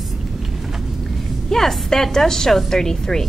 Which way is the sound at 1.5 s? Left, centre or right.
Centre.